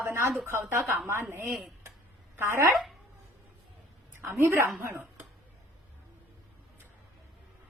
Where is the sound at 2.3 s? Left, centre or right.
Right.